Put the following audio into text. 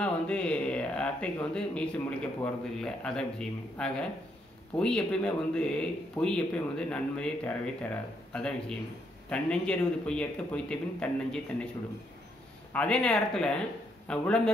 வந்து அத்தைக்கு வந்து மீசை முளைக்க போகிறது இல்லை. அதான் விஷயமே. ஆக பொய் எப்பயுமே வந்து நன்மையை தரவே தராது. அதான் விஷயம். தன்னெஞ்சு அறிவது பொய்யற்க பொய்த்த பின் தன்னெஞ்சே தன்னை சுடும். அதே நேரத்தில் உளம்.